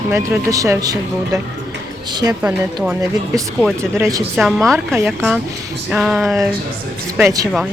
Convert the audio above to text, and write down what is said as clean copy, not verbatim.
Метро дешевше буде. Ще панетони від Біскотті. До речі, ця марка, яка з печива.